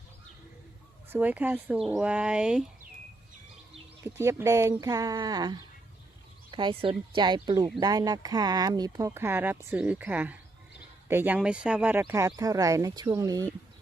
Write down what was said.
สวยค่ะสวย กระเจี๊ยบแดงค่ะ ใครสนใจปลูกได้นะคะ มีพ่อค้ารับซื้อค่ะ แต่ยังไม่ทราบว่าราคาเท่าไหร่ในช่วงนี้